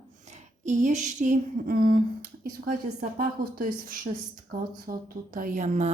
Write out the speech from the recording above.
I słuchajcie, z zapachów to jest wszystko, co tutaj ja mam.